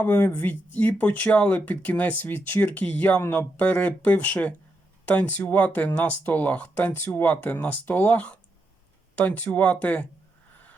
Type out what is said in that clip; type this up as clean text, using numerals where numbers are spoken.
І почали під кінець вечірки, явно перепивши, танцювати на столах, танцювати на столах, танцювати.